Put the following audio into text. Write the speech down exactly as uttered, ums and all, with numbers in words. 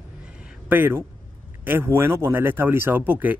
Pero es bueno ponerle estabilizador porque